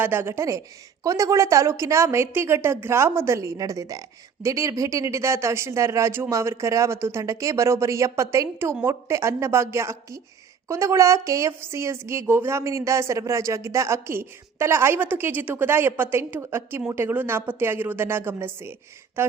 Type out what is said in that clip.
ಘಟನೆ ಕುಂದಗೋಳ ತಾಲೂಕಿನ ಮೆತ್ತಿಘಟ್ಟ ಗ್ರಾಮದಲ್ಲಿ ನಡೆದಿದೆ. ದಿಢೀರ್ ಭೇಟಿ ನೀಡಿದ ತಹಶೀಲ್ದಾರ್ ರಾಜು ಮಾವರ್ಕರ ಮತ್ತು ತಂಡಕ್ಕೆ ಬರೋಬ್ಬರಿ 78 ಮೊಟ್ಟೆ ಅನ್ನಭಾಗ್ಯ ಅಕ್ಕಿ ಕುಂದಗೋಳ ಕೆಎಫ್ಸಿಎಸ್ಗೆ ಗೋದಾಮಿನಿಂದ ಸರಬರಾಜಾಗಿದ್ದ ಅಕ್ಕಿ ತಲಾ 50 ಕೆಜಿ ತೂಕದ 78 ಅಕ್ಕಿ ಮೂಟೆಗಳು ನಾಪತ್ತೆಯಾಗಿರುವುದನ್ನು ಗಮನಿಸಿ.